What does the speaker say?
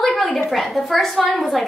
Like really different. The first one was like